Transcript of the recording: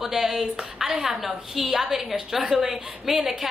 Days. I didn't have no heat. I've been in here struggling. Me and the cat.